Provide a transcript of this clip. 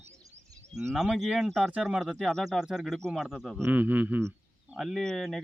ನಮಗೇನು ಟಾರ್ಚರ್ ಮಾಡ್ತತಿ, ಅದ ಟಾರ್ಚರ್ ಗಿಡಕ್ಕೂ ಮಾಡ್ತತಿ ಅದು. ಹ್ಞೂ ಹ್ಞೂ ಹ್ಞೂ ಅಲ್ಲಿ.